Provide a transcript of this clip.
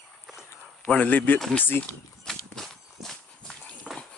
Run a little bit, let me see.